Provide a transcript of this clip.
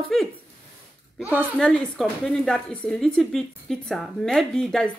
Of it. Because Nelly is complaining that it's a little bit bitter. Maybe that's